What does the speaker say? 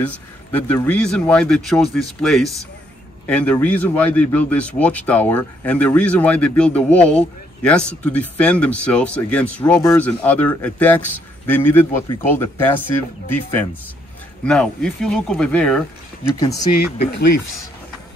That the reason why they chose this place and the reason why they built this watchtower and the reason why they built the wall, yes, to defend themselves against robbers and other attacks, they needed what we call the passive defense. Now, if you look over there, you can see the cliffs.